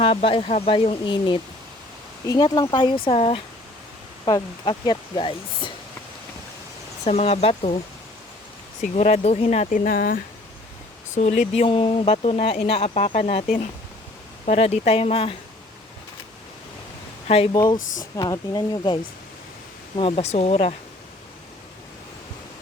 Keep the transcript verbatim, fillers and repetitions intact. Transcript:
Haba-haba yung init. Ingat lang tayo sa pag-akyat, guys. Sa mga bato, siguraduhin natin na solid yung bato na inaapakan natin para di tayo ma high balls. Ah, tingnan nyo, guys, mga basura.